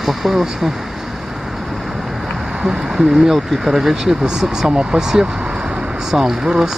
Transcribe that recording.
Успокоился. Мелкие карагачи, это самопосев, сам вырос.